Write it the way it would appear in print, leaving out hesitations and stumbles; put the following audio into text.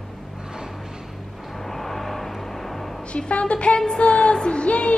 She found the pencils! Yay!